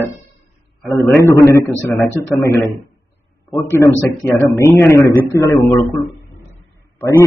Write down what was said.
அல்லது விளைந்து கொண்டிருக்கும் சில நச்சுத்தன்மைகளை போக்கிடும் சக்தியாக மெய்ஞானிகளுடைய வித்துகளை உங்களுக்குள் பதிய.